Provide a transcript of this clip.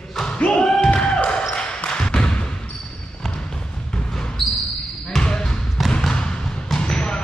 Yun!